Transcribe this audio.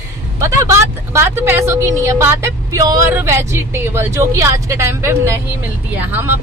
पता है बात पैसों की नहीं है, बात है प्योर वेजिटेबल जो कि आज के टाइम पे नहीं मिलती है। हम।